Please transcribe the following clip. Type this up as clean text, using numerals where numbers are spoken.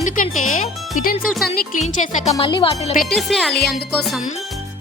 ఎందుకంటే యుటెన్సిల్స్ అన్ని క్లీన్ చేశాక మళ్ళీ వాటిలో పెట్టేసేయాలి, అందుకోసం.